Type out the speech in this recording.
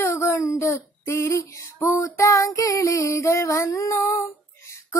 കൊണ്ടൊത്തിരി പൂത്താങ്കിളികൾ വന്നു.